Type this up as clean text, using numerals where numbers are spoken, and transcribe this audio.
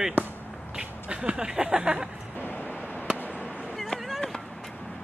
Dale, dale.